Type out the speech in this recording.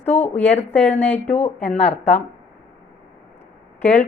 ഉയർത്തെഴുന്നേറ്റു എന്നർത്ഥം.